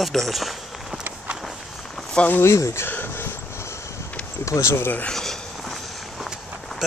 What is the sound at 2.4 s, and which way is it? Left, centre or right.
Speech, left.